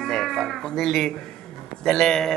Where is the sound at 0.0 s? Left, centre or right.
Centre.